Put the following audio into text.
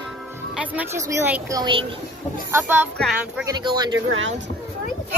As much as we like going above ground, we're gonna go underground.